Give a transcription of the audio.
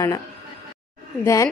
Then.